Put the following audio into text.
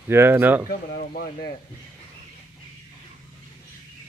Yeah, no. Coming, I don't mind that.